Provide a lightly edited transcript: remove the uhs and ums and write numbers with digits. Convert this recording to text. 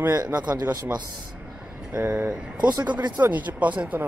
めな感じがします。降水確率は20%な。